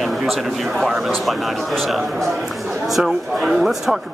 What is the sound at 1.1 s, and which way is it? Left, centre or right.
Speech, centre.